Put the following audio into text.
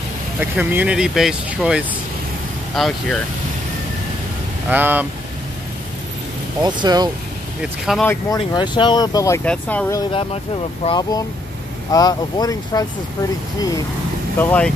A community-based choice out here. Also, it's kind of like morning rush hour, but like that's not really that much of a problem. Avoiding trucks is pretty key, but like